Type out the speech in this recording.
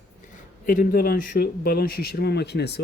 Elimde olan şu balon şişirme makinesi.